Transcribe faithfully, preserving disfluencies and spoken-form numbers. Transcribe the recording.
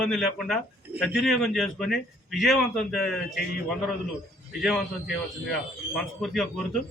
ఇబ్బంది లేకుండా సద్వినియోగం చేసుకొని విజయవంతం చేయి, వంద రోజులు విజయవంతం చేయవలసిందిగా మనస్ఫూర్తిగా కోరుతూ.